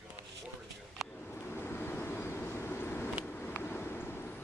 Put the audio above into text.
Go underwater and you're going to get out.